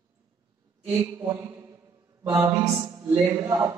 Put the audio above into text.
1.22 lambda.